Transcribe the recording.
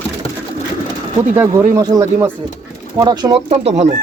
প্রতিটা ঘরেই মাশাআল্লাহ ডিম আছে, প্রোডাকশন অত্যন্ত ভালো।